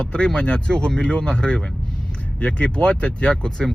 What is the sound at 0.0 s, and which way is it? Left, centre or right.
Speech, left.